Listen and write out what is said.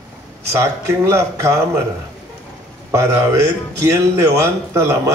Saquen la cámara para ver quién levanta la mano.